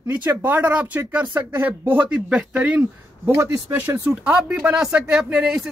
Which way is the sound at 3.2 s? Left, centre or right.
Right.